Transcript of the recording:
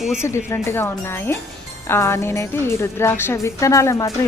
పూసి డిఫరెంట్గా ఉన్నాయి. నేనైతే ఈ రుద్రాక్ష విత్తనాలు మాత్రం.